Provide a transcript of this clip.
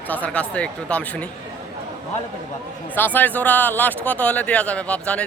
চাচার কাছ থেকে একটু দাম শুনি। চাচাই জোড়া লাস্ট কত হলে দেওয়া যাবে বাপ জানে?